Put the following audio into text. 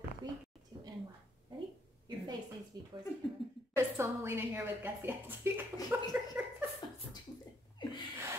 3, 2, and 1. Ready? Your face needs to be towards the camera. Crystal Molina here with Gussie Takeover. So stupid.